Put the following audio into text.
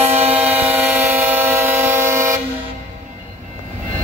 (no speech)